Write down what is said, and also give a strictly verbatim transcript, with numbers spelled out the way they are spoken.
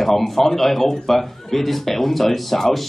Haben von Europa, wie das bei uns alles so ausschaut.